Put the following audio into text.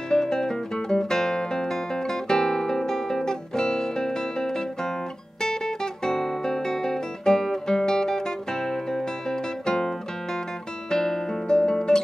(no speech)